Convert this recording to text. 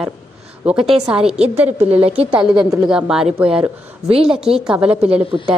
ఒకటేసారి ఇద్దరు పిల్లలకి తల్లిదండ్రులుగా మారిపోయారు. వీళ్ళకి కవల పిల్లలు పుట్టారు.